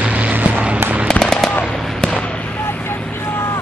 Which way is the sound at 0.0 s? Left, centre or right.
Right.